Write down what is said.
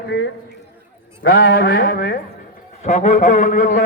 গাওয়া হবে। সকলকে অনুরোধ।